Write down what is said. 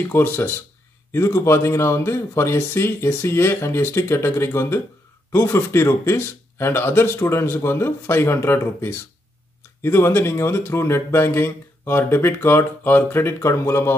Courses இதுக்கு பார்த்தீங்கன்னா வந்து for SC, SCA and ST கேட்டகரிக்கு வந்து 250 rupees and other ஸ்டூடெண்ட்ஸுக்கு வந்து 500 ருபீஸ். இது வந்து நீங்கள் வந்து through net banking or debit card or credit card மூலமாக.